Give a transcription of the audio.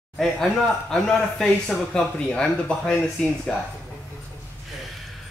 Hey, I'm not a face of a company. I'm the behind the scenes guy.